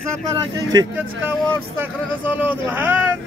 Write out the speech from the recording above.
Safar aka yurtga chiqaversa qirg'iz oladi.